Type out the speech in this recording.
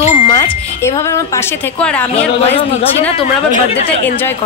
Much. এভাবে আমার পাশে থেকো। আর আমি আর ভয়েস দিচ্ছি না, তোমরা আবার বার্থডেটা এনজয় করো।